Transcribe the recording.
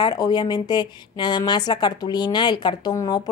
Obviamente nada más la cartulina, el cartón no.